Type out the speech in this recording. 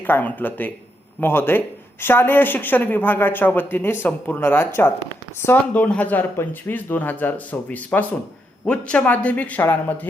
काय म्हटलं ते. महोदय, शालेय शिक्षण विभागाच्या वतीने संपूर्ण राज्यात सन 2025-2026 पासून उच्च माध्यमिक शाळांमध्ये.